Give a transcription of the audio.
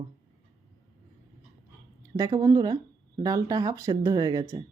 দেখো বন্ধুরা, ডালটা হাফ সেদ্ধ হয়ে গেছে।